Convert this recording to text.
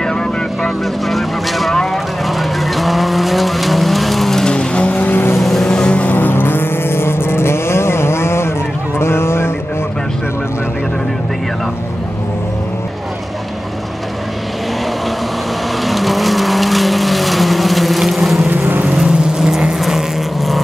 Igenom utan större problem. Ja, det är 120. Blir stående lite på tvärsen, men reder väl ut det hela.